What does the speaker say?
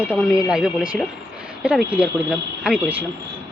তো আমার মেয়ে লাইভে বলেছিল, এটা আমি ক্লিয়ার করে দিলাম, আমি করেছিলাম।